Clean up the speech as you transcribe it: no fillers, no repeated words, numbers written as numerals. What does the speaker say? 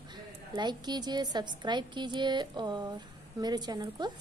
Like कीजिए, subscribe कीजिए और मेरे चैनल को।